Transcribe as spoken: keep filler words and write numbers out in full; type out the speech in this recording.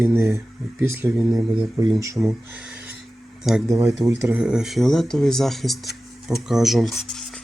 Війни, і після війни буде по-іншому. Так, давайте ультрафіолетовий захист покажу.